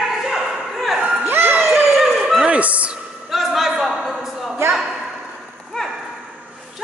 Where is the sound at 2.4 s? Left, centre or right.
Right.